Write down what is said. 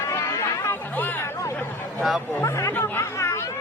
ครับผม มาหาน้องอาอาย